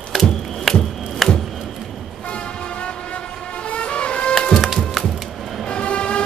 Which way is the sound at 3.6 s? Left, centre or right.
Left.